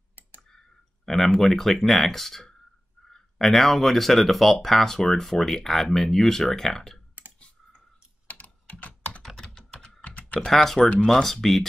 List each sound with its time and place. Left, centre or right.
1.0 s speech: centre
8.3 s computer keyboard: left
9.2 s typing: centre
10.0 s typing: left
10.5 s speech: centre
10.8 s speech: left
11.1 s speech: centre